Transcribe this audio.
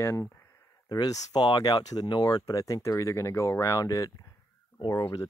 There is fog out to the north, but I think they're either going to go around it or over the